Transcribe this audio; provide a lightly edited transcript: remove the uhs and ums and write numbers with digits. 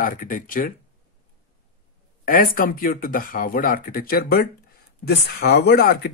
Architecture as compared to the Harvard architecture, but this Harvard architecture.